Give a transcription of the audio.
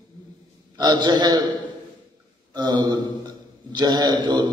जो है जो।